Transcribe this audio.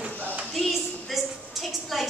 This takes place.